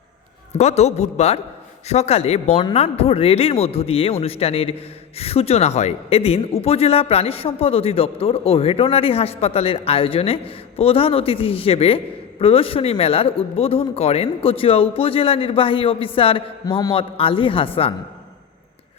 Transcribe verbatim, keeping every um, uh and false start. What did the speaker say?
গত বুধবার সকালে বর্ণাঢ্য র্যালির মধ্য দিয়ে অনুষ্ঠানের সূচনা হয়। এদিন উপজেলা প্রাণী সম্পদ অধিদপ্তর ও ভেটেরিনারি হাসপাতালের আয়োজনে প্রধান অতিথি হিসেবে প্রদর্শনী মেলার উদ্বোধন করেন কচুয়া উপজেলা নির্বাহী অফিসার মোহাম্মদ আলী হাসান।